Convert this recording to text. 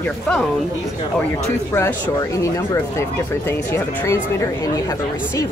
Your phone or your toothbrush or any number of different things, you have a transmitter and you have a receiver.